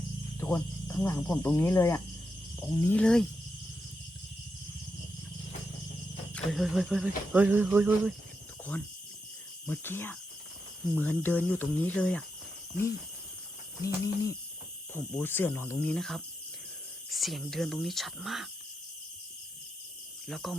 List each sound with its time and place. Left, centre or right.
0.3 s speech: centre
6.3 s speech: centre
7.3 s a sound: centre
9.6 s speech: centre
13.8 s speech: centre
20.2 s speech: centre